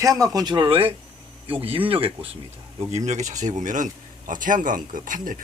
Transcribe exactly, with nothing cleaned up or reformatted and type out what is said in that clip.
태양광 컨트롤러에 여기 입력에 꽂습니다. 여기 입력에 자세히 보면은 아, 태양광 그 판넬.